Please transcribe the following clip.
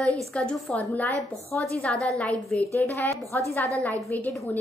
इसका जो फॉर्मूला है बहुत ही ज़्यादा लाइट वेटेड है। बहुत ही ज़्यादा लाइट वेटेड होने